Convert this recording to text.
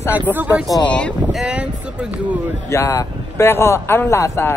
Sa gusto Super ko. Cheap and super good. Yeah. Pero, anong lasa?